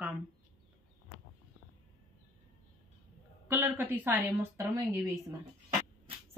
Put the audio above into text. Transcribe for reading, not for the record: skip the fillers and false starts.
काम। कलर कति सारे मस्त रहेंगे वे इसमें।